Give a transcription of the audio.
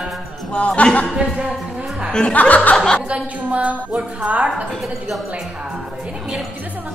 Wow. Kerja keras. Bukan cuma work hard, tapi kita juga play hard. Ini mirip juga sama.